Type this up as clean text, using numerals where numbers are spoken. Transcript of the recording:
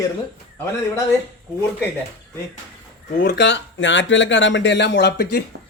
അവനെ ഇവിടെ കൂർക്കയില്ലേ, കൂർക്ക ഞാറ്റുവേലൊക്കെ ഇടാൻ വേണ്ടി എല്ലാം മുളപ്പിച്ച്.